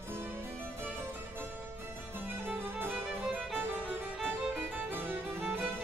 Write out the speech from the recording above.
(no speech)